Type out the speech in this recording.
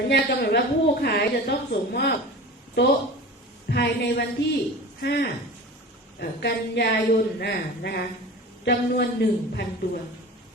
สัญญากำหนดว่าผู้ขายจะต้องส่งมอบโต๊ะภายในวันที่ 5 กันยายนนะคะจำนวน 1,000 ตัว